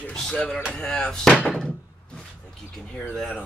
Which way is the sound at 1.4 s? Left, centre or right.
Centre.